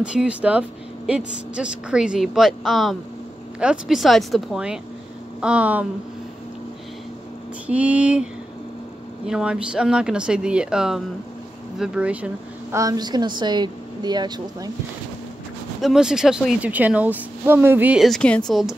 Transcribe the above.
2 stuff. It's just crazy, but that's besides the point. You know, I'm not gonna say the vibration. I'm just gonna say the actual thing. The most successful YouTube channels, the movie is canceled.